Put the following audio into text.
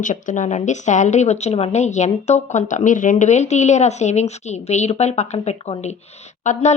చెప్తున్నానండి, శాలరీ వచ్చిన వెంటనే ఎంతో కొంత, మీరు 2000 తీయలేరా సేవింగ్స్కి, 1000 రూపాయలు పక్కన పెట్టుకోండి. 14.